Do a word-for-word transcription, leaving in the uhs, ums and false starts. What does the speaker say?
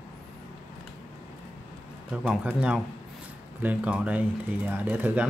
Các vòng khác nhau. Lên cò đây thì để thử gắn.